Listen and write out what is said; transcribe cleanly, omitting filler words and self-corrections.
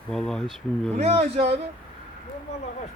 Vallahi hiç bilmiyorum. Bu ne ağacı abi? Normal ağaç.